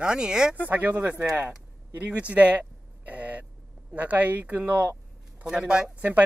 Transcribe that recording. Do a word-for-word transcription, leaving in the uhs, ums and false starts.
何？先ほどですね、入り口で、えー、中居君の隣の先輩。